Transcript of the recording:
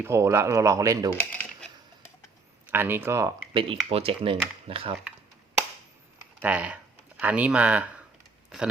แล้วเราลองเล่นดู อันนี้ก็เป็นอีกโปรเจกต์หนึ่งนะครับ แต่อันนี้มา